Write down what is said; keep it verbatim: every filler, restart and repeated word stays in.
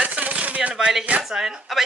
Letzte muss schon wieder eine Weile her sein. Aber